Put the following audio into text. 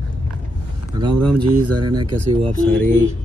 राम राम जी सारे ने, कैसे हो आप सारे?